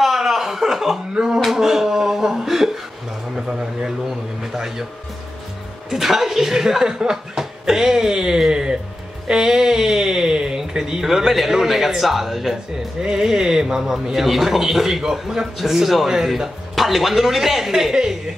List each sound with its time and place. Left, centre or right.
0.0 s chuckle: centre
1.1 s a man's voice: centre
1.4 s a man's voice: centre
5.9 s a man's voice: centre
13.0 s a man's voice: centre